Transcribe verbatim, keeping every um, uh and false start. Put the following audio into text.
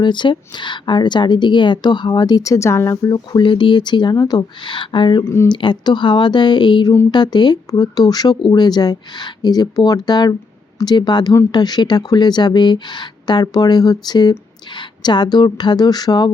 করেছে। আর চারিদিকে এত হাওয়া দিচ্ছে, জানলাগুলো খুলে দিয়েছি জানো তো। আর এত হাওয়া দেয় এই রুমটাতে, পুরো তোষক উড়ে যায়। এই যে পর্দার যে বাঁধনটা সেটা খুলে যাবে, তারপরে হচ্ছে চাদর টাদর সব।